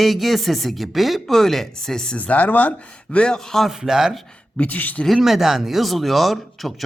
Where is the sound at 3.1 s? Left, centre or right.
Centre.